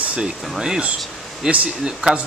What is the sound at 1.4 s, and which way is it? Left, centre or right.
Speech, right.